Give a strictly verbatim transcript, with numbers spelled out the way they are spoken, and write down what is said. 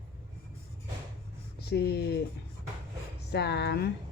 สี่ สาม